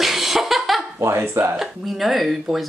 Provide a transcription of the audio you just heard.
Why is that? We know boys